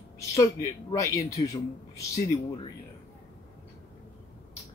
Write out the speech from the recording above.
Soaked it right into some city water, you know.